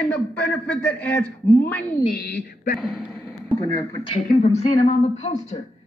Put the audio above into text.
And the benefit that adds money back. Opener were taken from seeing him on the poster.